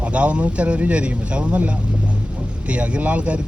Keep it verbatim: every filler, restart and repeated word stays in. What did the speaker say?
അതാവുന്ന ചിലർ വിചാരിക്കും. പക്ഷെ അതൊന്നല്ല, ടിയാഗിയുള്ള ആൾക്കാർക്ക്.